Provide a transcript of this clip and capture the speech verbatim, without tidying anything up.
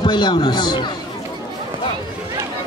पहिले आउनुहोस्।